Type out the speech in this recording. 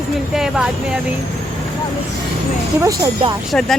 मिलते हैं बाद में अभी कॉलेज में. हे बघ श्रद्धा, श्रद्धा.